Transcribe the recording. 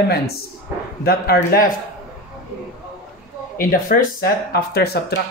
Elements that are left in the first set after subtracting.